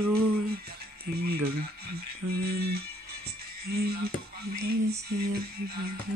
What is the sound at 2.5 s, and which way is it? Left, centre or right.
Music, right.